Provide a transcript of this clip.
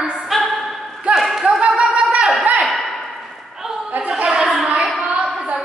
Up. Go, go, go, go, go, go, run. That's okay, that was my fault because I